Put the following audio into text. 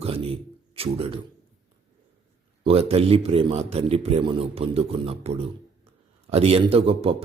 కానీ చూడడు. ఒక తల్లి ప్రేమ, తండ్రి ప్రేమను పొందుకున్నప్పుడు అది ఎంత గొప్ప.